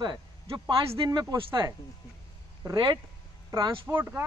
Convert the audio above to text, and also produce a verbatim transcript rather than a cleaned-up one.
है जो पांच दिन में पहुंचता है। रेट ट्रांसपोर्ट का।